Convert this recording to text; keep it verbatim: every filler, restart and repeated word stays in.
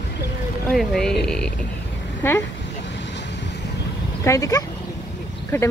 ओए होए, हैं कहीं दिखे खड़े।